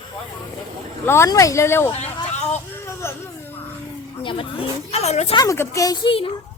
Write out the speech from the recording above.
ร้อนเว้ยเร็วๆอย่ามาทิ้ง อร่อยรสชาติเหมือนกับเกขี้นะ